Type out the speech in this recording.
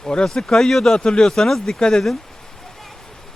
Orası kayıyordu hatırlıyorsanız, dikkat edin.